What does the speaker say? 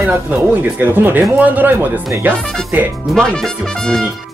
いなっていうのが多いんですけど、このレモンライムはですね、安くてうまいんですよ、普通に。